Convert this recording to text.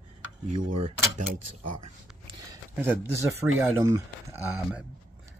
your belts are. Like I said, this is a free item.